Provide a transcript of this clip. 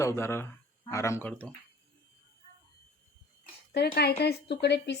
जाऊ जरा आराम करतो. तर काय काय तुकडे पीस.